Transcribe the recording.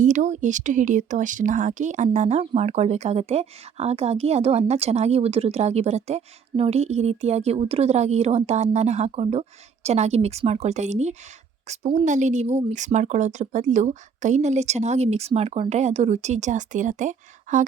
ನೀರು ಎಷ್ಟು ಹಿಡಿಯುತ್ತೋ ಅಷ್ಟನ್ನು ಹಾಕಿ ಅನ್ನನ ಮಾಡ್ಕೊಳ್ಬೇಕಾಗತ್ತೆ. ಹಾಗಾಗಿ ಅದು ಅನ್ನ ಚೆನ್ನಾಗಿ ಉದುರುದ್ರಾಗಿ ಬರುತ್ತೆ. ನೋಡಿ, ಈ ರೀತಿಯಾಗಿ ಉದುರುದ್ರಾಗಿ ಇರುವಂಥ ಅನ್ನನ ಹಾಕ್ಕೊಂಡು ಚೆನ್ನಾಗಿ ಮಿಕ್ಸ್ ಮಾಡ್ಕೊಳ್ತಾ ಇದ್ದೀನಿ. ಸ್ಪೂನಲ್ಲಿ ನೀವು ಮಿಕ್ಸ್ ಮಾಡ್ಕೊಳ್ಳೋದ್ರ ಬದಲು ಕೈನಲ್ಲೇ ಚೆನ್ನಾಗಿ ಮಿಕ್ಸ್ ಮಾಡಿಕೊಂಡ್ರೆ ಅದು ರುಚಿ ಜಾಸ್ತಿ ಇರುತ್ತೆ. ಹಾಗಾಗಿ.